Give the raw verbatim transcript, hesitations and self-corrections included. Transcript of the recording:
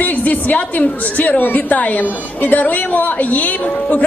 Зі святом щиро вітаємо і даруємо їм.